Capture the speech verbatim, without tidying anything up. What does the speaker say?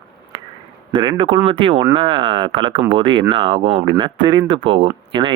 இந்த ரெண்டு குழுமத்தையும் ஒன்றா கலக்கும்போது என்ன ஆகும் அப்படின்னா திரிந்து போகும். ஏன்னா.